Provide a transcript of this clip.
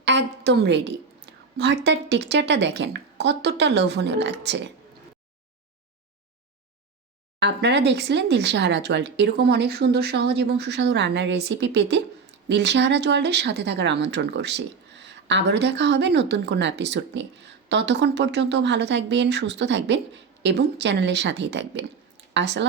একদম রেডি। ভর্তার টেক্সচারটা দেখেন কতটা লোভনীয় লাগছে। আপনারা দেখছিলেন দিলশাহারাজ ওয়ার্ল্ড। এরকম অনেক সুন্দর, সহজ এবং সুস্বাদু রান্নার রেসিপি পেতে দিলশাহারাজ ওয়ার্ল্ডের সাথে থাকার আমন্ত্রণ করছি। আবারও দেখা হবে নতুন কোনো এপিসোড নিয়ে। ততক্ষণ পর্যন্ত ভালো থাকবেন, সুস্থ থাকবেন এবং চ্যানেলের সাথেই থাকবেন। আসসালাম।